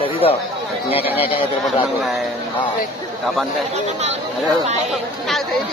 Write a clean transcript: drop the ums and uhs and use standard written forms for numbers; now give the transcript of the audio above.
Jadi to, ngekek-ngekek telepon aku. Kapan teh? Halo.